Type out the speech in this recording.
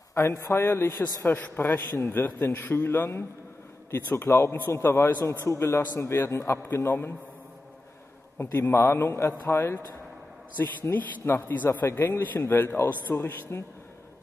Ein feierliches Versprechen wird den Schülern, die zur Glaubensunterweisung zugelassen werden, abgenommen und die Mahnung erteilt, sich nicht nach dieser vergänglichen Welt auszurichten,